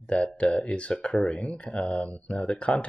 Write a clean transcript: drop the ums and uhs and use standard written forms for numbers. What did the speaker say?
that is occurring. Now the contact